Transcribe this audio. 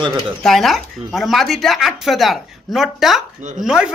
তাই না? মানে মাদিটা 8 ফেদার, নটটা 9।